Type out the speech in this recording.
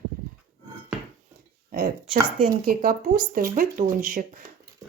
Частинки капусти в бетончик.